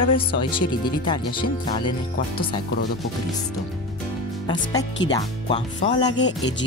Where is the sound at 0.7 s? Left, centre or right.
Centre.